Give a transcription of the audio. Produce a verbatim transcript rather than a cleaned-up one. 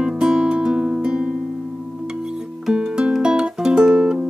(no speech)